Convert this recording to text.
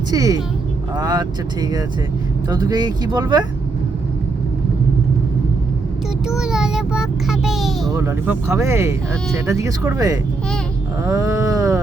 আচ্ছা ঠিক আছে। তোকে কি বলবে? টুটু ললিপপ খাবে। ও ললিপপ খাবে, আচ্ছা এটা জিজ্ঞেস করবে। হ্যাঁ। ও।